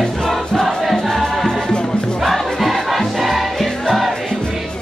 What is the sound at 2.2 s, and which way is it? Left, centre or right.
Crowd, centre.